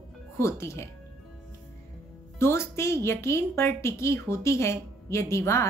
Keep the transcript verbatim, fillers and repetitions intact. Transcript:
होती है। दोस्ती यकीन पर टिकी होती है, यह दीवार।